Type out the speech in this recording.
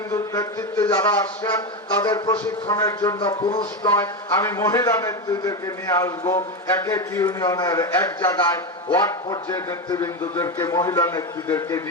নেতৃত্বে যারা আসছেন তাদের প্রশিক্ষণের জন্য পুরুষ নয়, আমি মহিলা নেত্রীদেরকে নিয়ে আসব। এক এক ইউনিয়নের এক জায়গায় ওয়ার্ড পর্যায়ের নেতৃবৃন্দদেরকে, মহিলা নেত্রীদেরকে।